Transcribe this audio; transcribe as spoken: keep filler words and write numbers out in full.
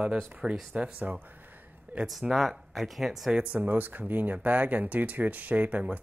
Leather's pretty stiff, so it's not, I can't say it's the most convenient bag, and due to its shape and with